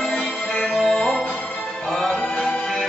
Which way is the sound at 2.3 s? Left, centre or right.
Centre.